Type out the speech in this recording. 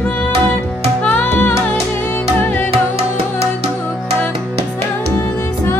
पार करो दुख।